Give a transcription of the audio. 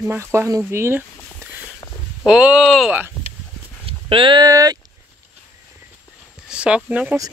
Marcou a novilha. Boa! Ei! Só que não consegui.